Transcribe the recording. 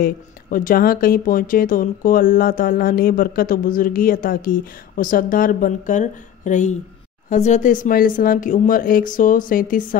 और जहाँ कहीं पहुँचे तो उनको अल्लाह ताला ने बरकत और बुज़ुर्गी अता की और सरदार बनकर रही। हज़रत इस्माईल अलैहिस्सलाम की उम्र 137।